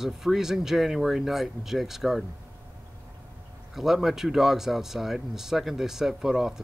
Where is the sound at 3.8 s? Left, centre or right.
Centre.